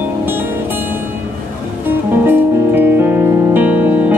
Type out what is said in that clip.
(no speech)